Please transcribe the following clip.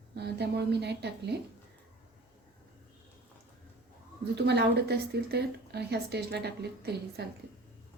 त्यामुळे मी नाही टाकले. जर तुम्हाला आवडत असतील तर ह्या स्टेजला टाकले तरीही चालतील.